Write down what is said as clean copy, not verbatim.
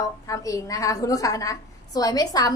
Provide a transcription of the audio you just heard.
ทำเองนะคะ คุณลูกค้านะ สวยไม่ซ้ำ